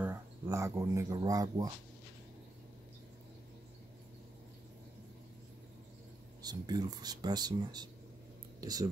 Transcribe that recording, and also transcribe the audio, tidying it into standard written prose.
Lago Nicaragua. Some beautiful specimens. This is a